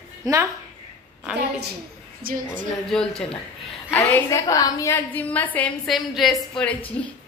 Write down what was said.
না, আমি কিছু জ্বলছে না। আর এই দেখো, আমি আর জিম্মা same same dress পরেছি।